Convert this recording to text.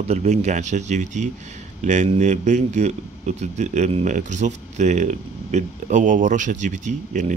Bing عن ChatGPT، لأن Bing مايكروسوفت هو وراه ChatGPT يعني.